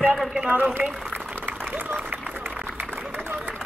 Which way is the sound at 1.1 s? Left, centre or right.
Right.